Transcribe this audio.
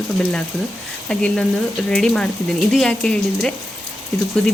ಬೆಲ್ಲ ಹಾಕೋದು. ಹಾಗೆ ಇಲ್ಲೊಂದು ರೆಡಿ ಮಾಡ್ತಿದ್ದೇನೆ. ಇದು ಯಾಕೆ ಹೇಳಿದರೆ ಇದು ಕುದಿ.